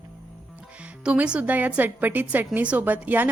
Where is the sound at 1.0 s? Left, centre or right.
Centre.